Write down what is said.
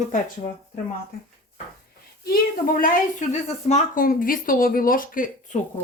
Печива тримати. І додаю сюди за смаком 2 столові ложки цукру.